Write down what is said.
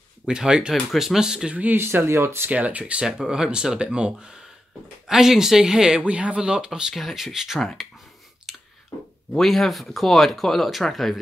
We'd hoped over Christmas, because we usually sell the odd Scalextric set, but we're hoping to sell a bit more. As you can see here, we have a lot of Scalextric track. We have acquired quite a lot of track over